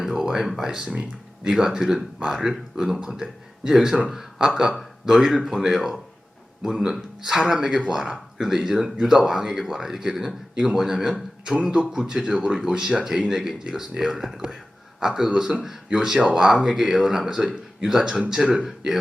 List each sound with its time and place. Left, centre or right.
0.0 s speech: centre